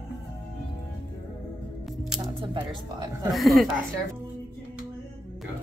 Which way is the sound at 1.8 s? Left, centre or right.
Centre.